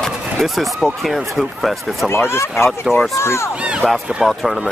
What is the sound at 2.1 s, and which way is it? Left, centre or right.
Speech, left.